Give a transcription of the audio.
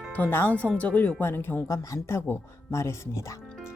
더 나은 성적을 요구하는 경우가 많다고 말했습니다.